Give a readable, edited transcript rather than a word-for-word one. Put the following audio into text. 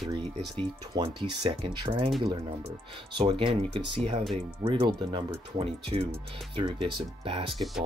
Is the 22nd triangular number. So again, you can see how they riddled the number 22 through this basketball.